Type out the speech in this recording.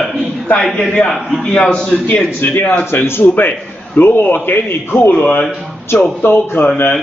带电量一定要是电子电量的整数倍。如果我给你库仑，就都可能。